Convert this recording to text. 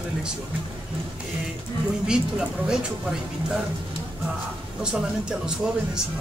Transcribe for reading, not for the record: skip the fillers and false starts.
Elección. Yo invito y aprovecho para invitar no solamente a los jóvenes, sino